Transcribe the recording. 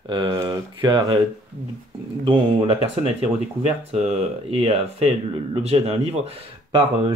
Dont la personne a été redécouverte et a fait l'objet d'un livre par